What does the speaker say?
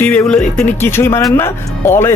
এগুলো তিনি কিছুই মানেন না। অলওয়েজ।